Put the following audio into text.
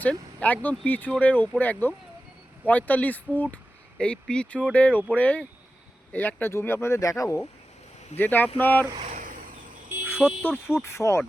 একদম পিচ রোডের ওপরে, একদম 45 ফুট এই পিচ রোডের ওপরে এই একটা জমি আপনাদের দেখাবো, যেটা আপনার 70 ফুট ফ্রন্ট।